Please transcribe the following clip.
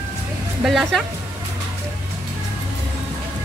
Balasa?